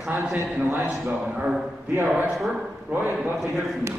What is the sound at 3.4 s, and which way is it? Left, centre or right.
Speech, centre.